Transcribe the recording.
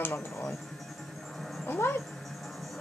I'm not gonna lie. What?